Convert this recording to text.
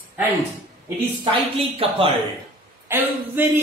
And it is tightly coupled. Every